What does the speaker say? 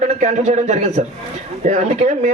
Cancel చేయడం జరిగింది sir. అందుకే మేము.